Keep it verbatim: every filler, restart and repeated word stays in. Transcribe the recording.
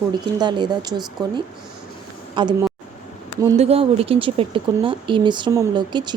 ఉడికిందా లేదా చూసుకొని అది ముందుగా ఉడికించి పెట్టుకున్న ఈ మిశ్రమంలోకి.